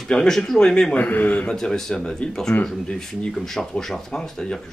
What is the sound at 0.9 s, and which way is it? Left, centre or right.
Speech, left.